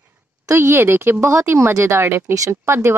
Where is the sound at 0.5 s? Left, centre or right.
Right.